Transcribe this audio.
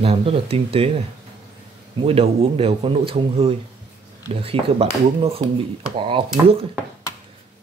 Làm rất là tinh tế này. Mỗi đầu uống đều có lỗ thông hơi để khi các bạn uống nó không bị ọc nước ấy.